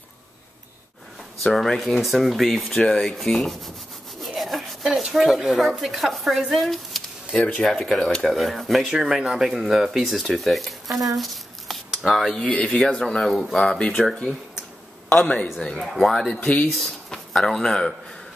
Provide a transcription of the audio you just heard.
So we're making some beef jerky. Yeah, and it's really hard to cut frozen. Yeah, but you have to cut it like that though. Yeah. Make sure you're not making the pieces too thick. I know. If you guys don't know, beef jerky, amazing. Why did peace? I don't know.